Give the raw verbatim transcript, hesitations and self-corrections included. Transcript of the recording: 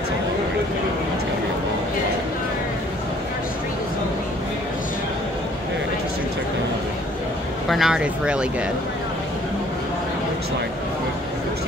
That's a long, it's gotta be a long. Yeah, interesting technology. Bernard is really good. It looks like, it looks